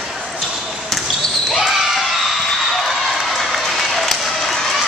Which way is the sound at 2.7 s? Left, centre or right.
Centre.